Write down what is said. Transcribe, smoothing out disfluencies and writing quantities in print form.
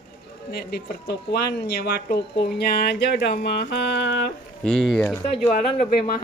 Nek di pertokoan nyewa tokonya aja udah mahal. Iya. Kita jualan lebih mahal.